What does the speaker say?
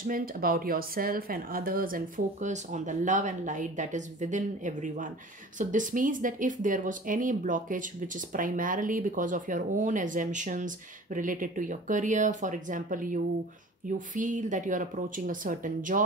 About yourself and others and focus on the love and light that is within everyone. So this means that if there was any blockage which is primarily because of your own assumptions related to your career, for example, you feel that you are approaching a certain job.